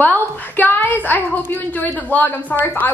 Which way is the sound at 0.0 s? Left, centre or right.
Left.